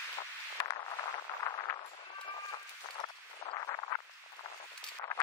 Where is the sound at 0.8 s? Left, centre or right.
Left.